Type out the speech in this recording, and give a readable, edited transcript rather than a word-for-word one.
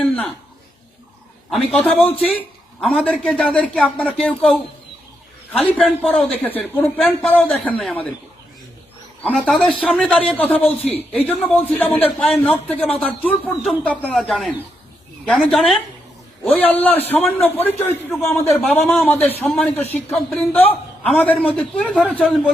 না। আমি কথা বলছি আমাদেরকে, যাদেরকে আপনারা কেউ কেউ খালি প্যান্ট পরাও দেখেছেন, কোনো প্যান্ট পরাও দেখেন নাই আমাদেরকে। আমরা তাদের সামনে দাঁড়িয়ে কথা বলছি। এই জন্য বলছি যে আমাদের পায়ের নখ থেকে মাথার চুল পর্যন্ত আপনারা জানেন। কেন জানেন? ওই আল্লাহর সামান্য পরিচয়টুকু আমাদের বাবা মা, আমাদের সম্মানিত শিক্ষক বৃন্দ আমাদের মধ্যে তুলে ধরেছেন।